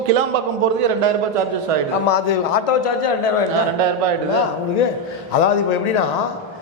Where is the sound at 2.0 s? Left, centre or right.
Left.